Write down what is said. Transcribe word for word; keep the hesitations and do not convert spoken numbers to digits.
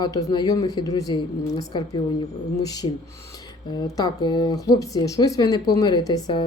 Знайомих і друзей м, скорпіонів, мужчин. Е, Так, е, хлопці, щось ви не помиритеся.